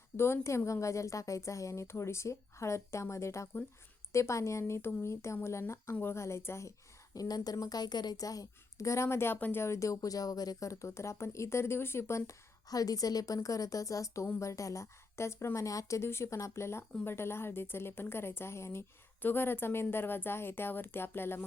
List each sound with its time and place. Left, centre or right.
0.2 s a woman's voice: left